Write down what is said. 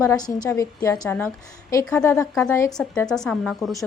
राशींच्या व्यक्ती अचानक एखादा धक्कादायक सत्याचा सामना करू शकतात.